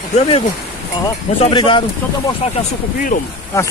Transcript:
Meu amigo, muito obrigado. Só pra mostrar aqui a sucupira, homem. A